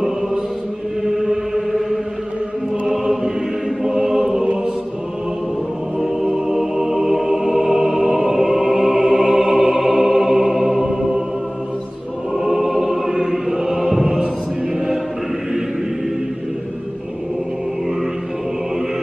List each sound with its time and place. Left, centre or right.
1.0 s chant: centre
3.8 s chant: centre
5.9 s music: centre
12.4 s choir: centre
14.0 s chant: centre